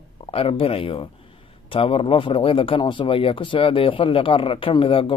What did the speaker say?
carbinayo. Tababar loo furay ciidankan cusub ayaa kusoo aadayay xilli qaar ka mida.